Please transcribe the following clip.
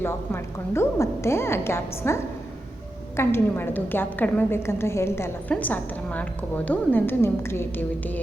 Lock ಮಾಡಿಕೊಂಡು ಮತ್ತೆ ಗ್ಯಾಪ್ಸ್ನ continue ಮಾಡೋದು. ಗ್ಯಾಪ್ ಕಡಿಮೆ ಬೇಕಂತ ಹೇಳ್ದೆ ಅಲ್ಲ ಫ್ರೆಂಡ್ಸ್, ಆ ಥರ ಮಾಡ್ಕೋಬೋದು. ಅಂದರೆ ನಿಮ್ಮ ಕ್ರಿಯೇಟಿವಿಟಿ.